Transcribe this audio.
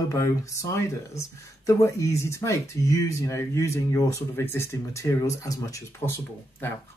Herbo ciders that were easy to make, to use, you know, using your sort of existing materials as much as possible. Now,